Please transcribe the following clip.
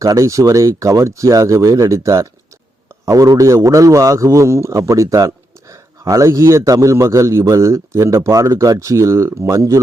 கடைசி வரை கவர்ச்சியாகவே நடித்தார். அவருடைய உடல்வாகவும் அப்படித்தான். அழகிய தமிழ் மகள் இவள் என்ற பாடற்காட்சியில் மஞ்சுளா.